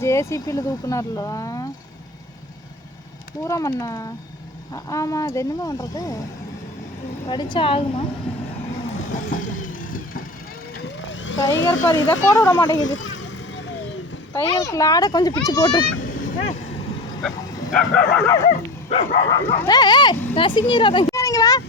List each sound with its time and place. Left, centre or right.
0.0 s speech: centre
3.4 s speech: centre
7.3 s a woman's voice: centre
9.1 s vehicle: left
10.8 s vehicle: left
12.0 s speech: centre
12.7 s vehicle: left
14.4 s speech: centre
16.0 s vehicle: left
17.2 s speech: centre
18.9 s speech: left